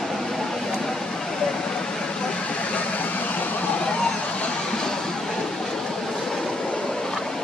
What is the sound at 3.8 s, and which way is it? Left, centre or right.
Vehicle, left.